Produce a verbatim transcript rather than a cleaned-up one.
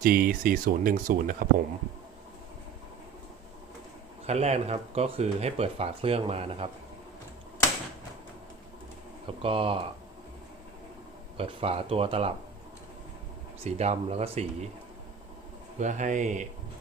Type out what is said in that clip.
จี สี่ศูนย์หนึ่งศูนย์ นะครับผม ขั้นแรกนะครับก็คือให้เปิดฝาเครื่องมานะครับ แล้วก็เปิดฝาตัวตลับสีดำแล้วก็สี เพื่อให้